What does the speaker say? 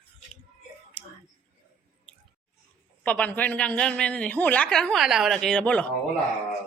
પપ્પાને કોઈનું કામ ગમે નહીં. હું લાકડા હું આડા વડા કર્યા, બોલો. ઓલા.